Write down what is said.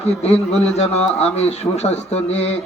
দিনগুলি যেন আমি সুস্বাস্থ্য নিয়ে।